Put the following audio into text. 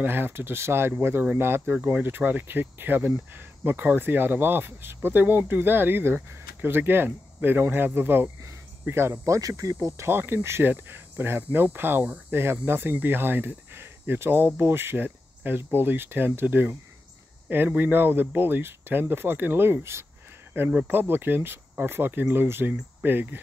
To have to decide whether or not they're going to try to kick Kevin McCarthy out of office. But they won't do that either, because again, they don't have the vote. We got a bunch of people talking shit, but have no power. They have nothing behind it. It's all bullshit, as bullies tend to do. And we know that bullies tend to fucking lose. And Republicans are fucking losing big.